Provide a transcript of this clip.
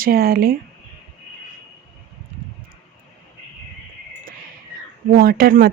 చేయాలి. వాటర్.